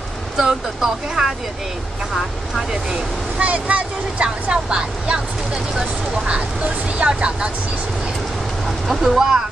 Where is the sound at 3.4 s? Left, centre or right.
Right.